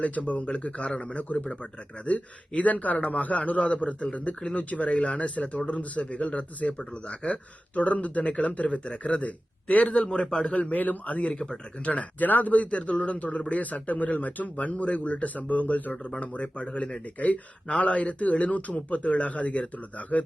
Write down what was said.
சம்பவங்களுக்கு காரணம் என குறிப்பிடப்பட்டிருக்கிறது. இதன் காரணமாக அனுராதபுரத்திலிருந்து கிளிநொச்சி வரையிலான சில தொடருந்து சேவைகள் ரத்து செய்யப்பட்டுள்ளதாக தொடருந்து திணைக்களம் தெரிவித்திருக்கிறது. தேர்தல் முறைப்பாடுகள் மேலும் அதிகரிக்கப்பட்டிருக்கின்றன. ஜனாதிபதி தேர்தலுடன் தொடர்புடைய சட்டமீறல் மற்றும் வன்முறை உள்ளிட்ட சம்பவங்கள் தொடர்பான முறைப்பாடுகளின் எண்ணிக்கை 4737 அதிகரித்துள்ளதாக.